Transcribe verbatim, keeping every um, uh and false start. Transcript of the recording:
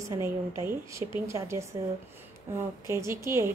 అనేవి ఉంటాయి. Shipping charges కేజీకి ఎయిట్.